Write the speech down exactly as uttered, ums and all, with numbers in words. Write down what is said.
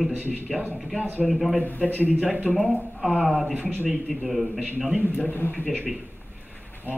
D'assez efficace. En tout cas, ça va nous permettre d'accéder directement à des fonctionnalités de machine learning directement depuis P H P.